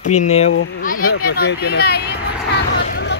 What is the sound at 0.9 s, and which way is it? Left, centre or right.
Speech, left.